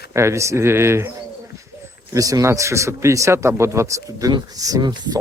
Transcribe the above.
18650 або 21 700.